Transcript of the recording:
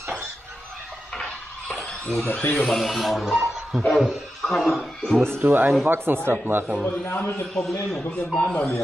Oh, ich hab Kleberband auf dem Auto. Musst du einen Boxenstopp machen? Aerodynamische Probleme, guck jetzt mal an bei mir.